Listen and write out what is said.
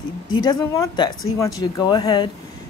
He doesn't want that. So he wants you to go ahead.